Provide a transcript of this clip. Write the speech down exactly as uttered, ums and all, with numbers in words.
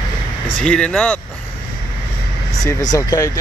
It's heating up. See if it's okay.